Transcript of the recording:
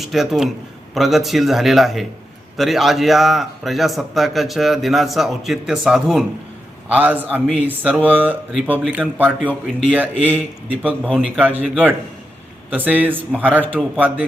दृष्ट्यातून प्रगतशील झालेला आहे. तरी आज या प्रजासत्ताकाच्या दिनाचं औचित्य साधून आज आम्ही सर्व Republican party of India Deepak Bhau Nikalje गट तसेच महाराष्ट्र उपाध्यक्ष.